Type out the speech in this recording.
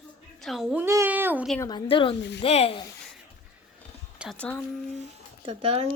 자, 오늘 우리가 만들었는데, 짜잔. 짜잔.